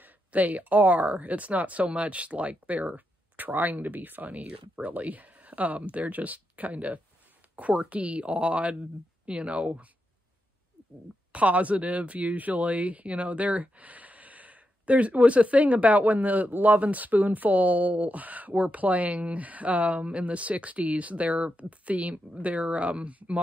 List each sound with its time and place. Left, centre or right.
0.0 s speech: right
11.3 s speech: right